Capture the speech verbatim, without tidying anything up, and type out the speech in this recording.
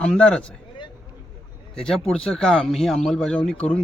आमदारच आहे. त्याच्या पुढचं काम ही अंमलबजावणी करून.